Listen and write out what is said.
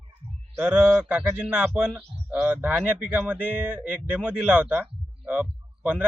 तर काकाजींना आपण धान या पिकामध्ये एक डेमो दिला होता. 15.